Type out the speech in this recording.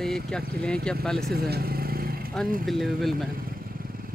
ये क्या किले हैं, क्या पैलेसेस हैं, अनबिलीवेबल मैन।